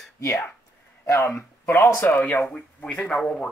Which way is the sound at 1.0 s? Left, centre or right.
Left.